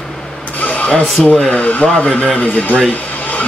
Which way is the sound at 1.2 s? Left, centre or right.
Centre.